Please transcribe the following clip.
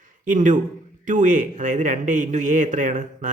Into 2a, അതായത് 2 into A എത്രയാണ്?